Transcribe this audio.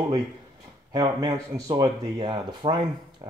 How it mounts inside the frame.